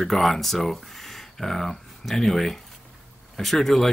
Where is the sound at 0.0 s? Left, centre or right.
Centre.